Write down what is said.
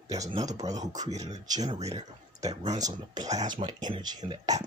There's another brother who created a generator that runs on the plasma energy in the atmosphere.